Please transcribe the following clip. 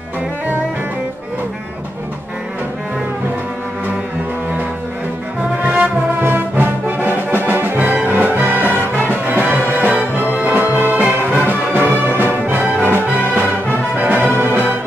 (no speech)